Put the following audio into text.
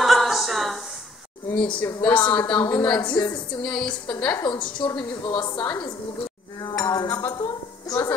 Ничего себе Да, он комбинация. родился, у меня есть фотография, он с черными волосами, с голубыми. Да. А потом глаза.